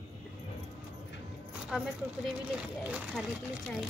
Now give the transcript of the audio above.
और मैं कुरकुरे भी लेके आई खाने के लिए चाय।